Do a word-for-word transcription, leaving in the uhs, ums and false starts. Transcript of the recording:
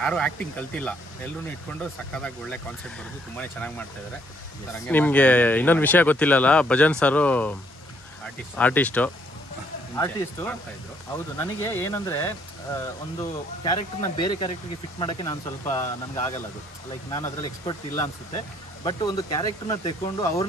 ಯಾರು ಆ್ಯಕ್ಟಿಂಗ್ ಕಲ್ತಿಲ್ಲ, ಎಲ್ಲರೂ ಇಟ್ಕೊಂಡು ಸಕ್ಕದಾಗಿ ಒಳ್ಳೆ ಕಾನ್ಸೆಪ್ಟ್ ಬರೋದು ತುಂಬಾ ಚೆನ್ನಾಗಿ ಮಾಡ್ತಾ ಇದ್ದಾರೆ ಸರ್. ಹಂಗೆ. ನಿಮಗೆ ಇನ್ನೊಂದು ವಿಷಯ ಗೊತ್ತಿಲ್ಲಲ್ಲ, ಭಜನ್ ಸರು artist. Artist. Artist. ಮಾಡ್ತಾ ಇದ್ರು. ಹೌದು, ನನಗೆ ಏನಂದ್ರೆ ಆ, ಒಂದು ಕ್ಯಾರೆಕ್ಟರ್ನ ಬೇರೆ ಕ್ಯಾರೆಕ್ಟರ್ಗೆ ಫಿಟ್ ಮಾಡೋಕ್ಕೆ ನಾನು ಸ್ವಲ್ಪ, ನನಗೆ ಆಗಲ್ಲ ಅದು. ಲೈಕ್ ನಾನು ಅದರಲ್ಲಿ ಎಕ್ಸ್ಪರ್ಟ್ ಇಲ್ಲ ಅನ್ಸುತ್ತೆ. ಬಟ್ ಒಂದು ಕ್ಯಾರೆಕ್ಟರ್ನ ತೆಕ್ಕೊಂಡು ಅವ್ರನ್ನ.